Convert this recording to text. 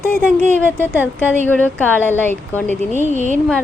ಇದ್ದಂಗೆ ಇವತ್ತು ತರಕಾರಿಗಳು ಕಾಳೆಲ್ಲ ಇಟ್ಕೊಂಡಿದ್ದೀನಿ. ಏನು.